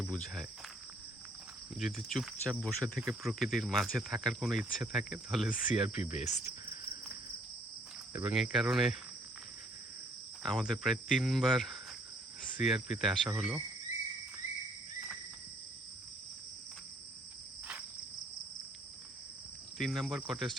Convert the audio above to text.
বুঝায়। যদি চুপচাপ বসে থেকে প্রকৃতির মাঝে থাকার কোনো ইচ্ছে থাকে তাহলে সিআরপি বেস্ট। এবং এই কারণে আমাদের প্রায় তিনবার সিআরপিতে আসা হলো। 3 নম্বর কটেজটা।